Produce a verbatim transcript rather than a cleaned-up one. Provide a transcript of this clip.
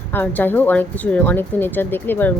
আর যাই হোক, অনেক কিছু, অনেক তো নেচার দেখলে এবার।